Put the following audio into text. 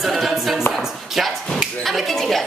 Cat. I'm a kitty cat.